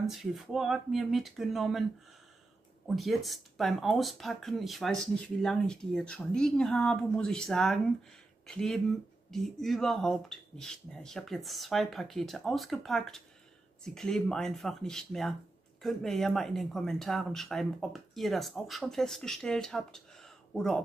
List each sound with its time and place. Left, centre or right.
0.0 s speech: centre
3.0 s speech: centre